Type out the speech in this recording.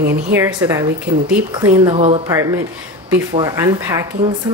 In here so that we can deep clean the whole apartment before unpacking some.